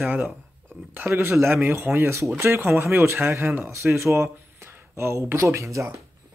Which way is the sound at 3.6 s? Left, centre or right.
Right.